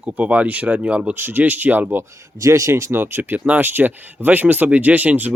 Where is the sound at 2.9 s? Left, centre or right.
Right.